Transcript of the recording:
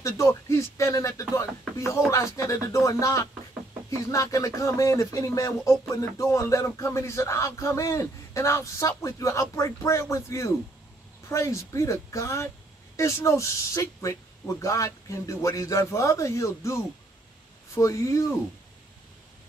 The door. He's standing at the door. Behold, I stand at the door and knock. He's not going to come in if any man will open the door and let him come in. He said, I'll come in and I'll sup with you. I'll break bread with you. Praise be to God. It's no secret what God can do. What he's done for others, he'll do for you.